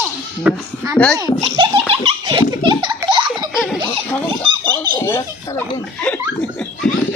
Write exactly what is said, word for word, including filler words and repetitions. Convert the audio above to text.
এই।